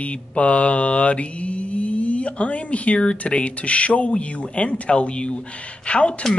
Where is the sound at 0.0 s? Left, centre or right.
Left.